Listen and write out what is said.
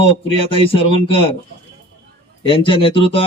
प्रियाताई सरवणकर यांच्या नेतृत्वात.